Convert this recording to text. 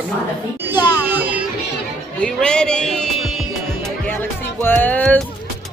Yeah. We ready? The Galaxy was.